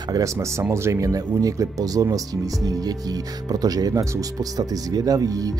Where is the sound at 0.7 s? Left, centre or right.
Right.